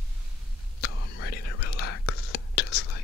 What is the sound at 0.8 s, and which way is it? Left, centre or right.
Whispering, left.